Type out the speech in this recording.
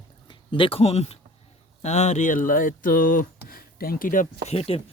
দেখুন, আরে আল্লাহ, তো ট্যাঙ্কিটা ফেটে।